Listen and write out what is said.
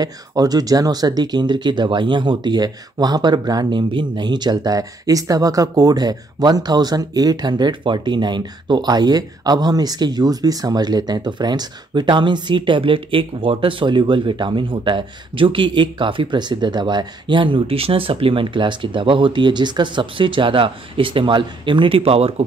और जो जन औषधि केंद्र की दवाइयाँ होती है वहाँ पर ब्रांड नेम भी नहीं चलता है। इस दवा का कोड है 1849। तो आइए अब हम इसके यूज़ भी समझ लेते हैं। तो friends, vitamin C tablet एक water soluble vitamin होता है जो कि एक काफ़ी प्रसिद्ध दवा है। यह nutritional supplement class की दवा होती है जिसका सबसे ज़्यादा इस्तेमाल इम्यूनिटी पावर को